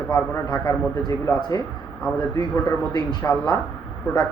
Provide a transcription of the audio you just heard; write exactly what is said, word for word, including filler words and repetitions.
পারবো না। ঢাকার মধ্যে যেগুলো আছে, আমাদের দুই ঘন্টার মধ্যে ইনশাআল্লাহ প্রোডাক্ট।